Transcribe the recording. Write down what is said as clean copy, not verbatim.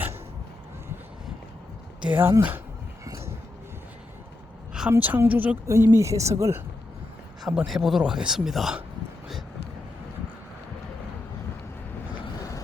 대한 함창조적 의미 해석을 한번 해보도록 하겠습니다.